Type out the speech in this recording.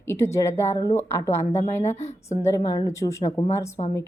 ఇటు జడధారులు, అటు అందమైన సుందరీమణులు చూసిన కుమారస్వామికి.